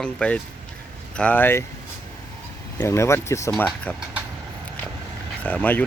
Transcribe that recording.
ไป ขาย อย่างในวันคริสต์มาสครับ ครับมาอยู่